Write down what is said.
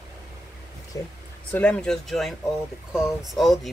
Okay, so let me just join all the curves, all the